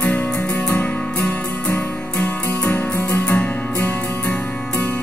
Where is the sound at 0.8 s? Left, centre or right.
Left.